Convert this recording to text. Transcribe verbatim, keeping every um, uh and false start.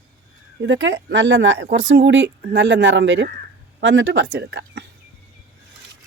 ഇതൊക്കെ നല്ല ന- കുറച്ചും കൂടി നല്ല നിറം വരും. വന്നിട്ട് പറിച്ചെടുക്കാം.